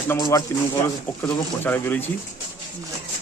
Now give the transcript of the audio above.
নম্বর word Trinamool কংগ্রেসের পক্ষ থেকে প্রচারে বেরোইছি।